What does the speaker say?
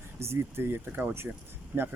Звідти, як то кажучи, м'яко.